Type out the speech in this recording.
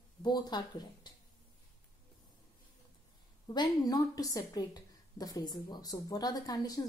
Both are correct. When not to separate the phrasal verb. So what are the conditions?